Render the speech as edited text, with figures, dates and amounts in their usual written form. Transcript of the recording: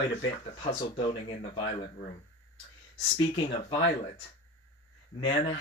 A bit the puzzle building in the Violet Room. Speaking of Violet, Nana.